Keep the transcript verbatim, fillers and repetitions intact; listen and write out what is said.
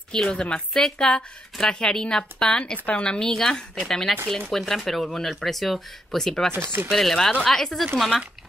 Kilos de maseca. Traje harina pan, es para una amiga, que también aquí la encuentran, pero bueno, el precio pues siempre va a ser súper elevado. Ah, este es de tu mamá.